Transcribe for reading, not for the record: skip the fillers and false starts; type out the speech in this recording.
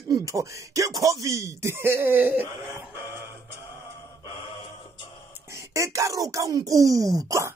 Ntho ke COVID. E ka re o ka nkutlwa.